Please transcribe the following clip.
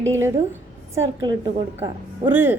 ഇടയിലൊരു circle ഇട്ട് കൊടുക്കുക. റ്.